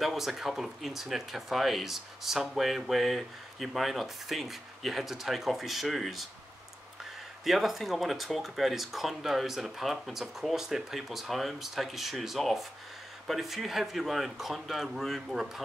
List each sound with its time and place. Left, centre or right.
0.0 s speech: centre
7.4 s speech: centre
10.5 s speech: centre